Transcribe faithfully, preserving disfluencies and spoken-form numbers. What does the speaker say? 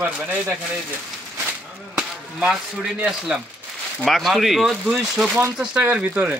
পারবেন। এই দেখেন, এই যে মাস্ক ছুরি নিয়ে আসলাম। মাস্ক ছুরি। মাত্র দুইশো পঞ্চাশ টাকার ভিতরে।